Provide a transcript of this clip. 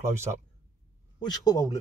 Close up. What's your old